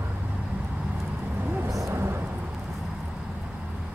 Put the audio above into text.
Whoops.